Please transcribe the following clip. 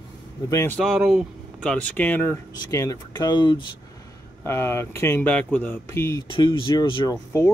Advanced Auto, got a scanner, scanned it for codes, came back with a P2004.